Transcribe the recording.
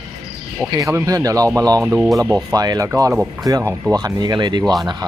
โอเคครับเพื่อนๆ เดี๋ยวเรามาลองดูระบบไฟแล้วก็ระบบเครื่องของตัวคันนี้กันเลยดีกว่านะครับ